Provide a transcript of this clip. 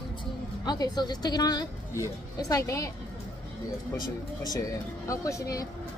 Okay, so just take it on. Yeah. It's like that. Yeah, push it in. Oh, push it in.